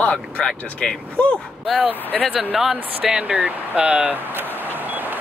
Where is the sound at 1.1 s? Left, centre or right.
Left.